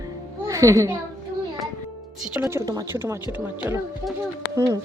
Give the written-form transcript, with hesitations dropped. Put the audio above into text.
চলো ছোটো মা, ছোটো মা, ছোটো মা, চলো। হুম।